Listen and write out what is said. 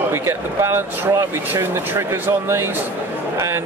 We get the balance right, we tune the triggers on these, and